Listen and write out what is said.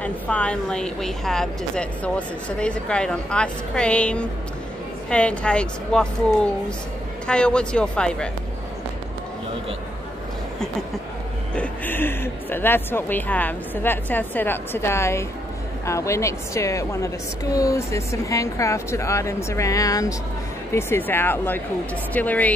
And finally, we have dessert sauces. So these are great on ice cream, pancakes, waffles. Kale, what's your favourite? Yogurt. So that's what we have. So that's our setup today. We're next to one of the schools. There's some handcrafted items around. This is our local distillery.